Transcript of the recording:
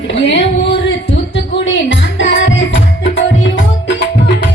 என் ஊரு தூத்துக்குடி, நான் தாரே சாத்துக்குடி ஊத்தி.